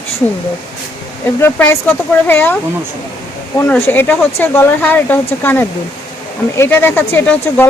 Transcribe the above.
সুন্দর। এগুলোর প্রাইস কত করে ভাইয়া? 1500। 1500। এটা হচ্ছে গলার হার, এটা হচ্ছে কানের দুল। আমি এটা দেখাচ্ছি, এটা হচ্ছে গলার।